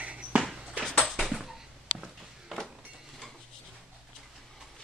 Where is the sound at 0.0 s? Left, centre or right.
Right.